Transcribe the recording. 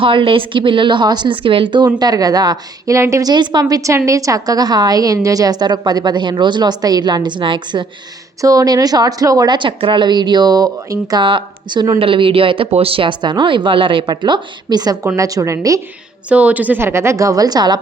హాలిడేస్కి పిల్లలు హాస్టల్స్కి వెళ్తూ ఉంటారు కదా, ఇలాంటివి చేసి పంపించండి, చక్కగా హాయిగా ఎంజాయ్ చేస్తారు. ఒక 10-15 రోజులు వస్తాయి ఇలాంటి స్నాక్స్. సో నేను షార్ట్స్లో కూడా చక్రాల వీడియో ఇంకా సున్నుండల వీడియో అయితే పోస్ట్ చేస్తాను ఇవాళ రేపట్లో, మిస్ అవ్వకుండా చూడండి. సో చూసేసారు కదా, గవ్వలు చాలా.